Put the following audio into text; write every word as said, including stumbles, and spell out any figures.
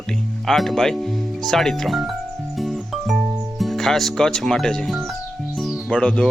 આઠ બાય સાડી ત્રણ, ખાસ કચ્છ માટે છે. બડોદો.